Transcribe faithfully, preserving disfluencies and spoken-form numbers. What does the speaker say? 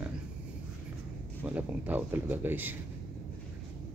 Wala pong tao talaga guys.